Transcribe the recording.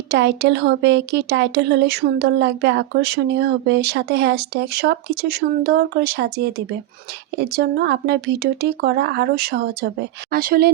Title হবে, কি title হলে সুন্দর লাগবে, আকর্ষণীয় হবে, সাথে হ্যাশট্যাগ সব কিছু সুন্দর করে সাজিয়ে দিবে। এর জন্য আপনার ভিডিওটি করা আরও সহজ হবে। আসলে।